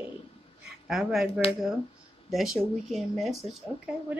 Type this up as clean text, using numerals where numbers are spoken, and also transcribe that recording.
All right, Virgo. That's your weekend message. Okay, well.